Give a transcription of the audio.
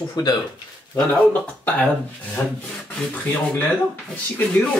شوفوا دابا غنعاود نقطع هاد le triangle هذا. هادشي كنديرو.